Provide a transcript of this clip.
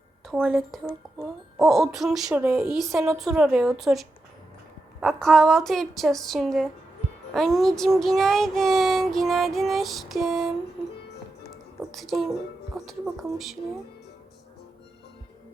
Tuvalette yok mu? O oturmuş oraya. İyi, sen otur oraya, otur. Bak, kahvaltı yapacağız şimdi. Anneciğim günaydın. Günaydın aşkım. Oturayım. Otur bakalım şuraya.